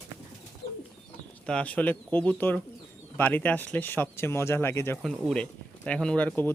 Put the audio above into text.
তো আসলে কবুতর বাড়িতে আসলে সবচেয়ে মজা লাগে যখন উড়ে। তো এখন উড়ার কবুতর।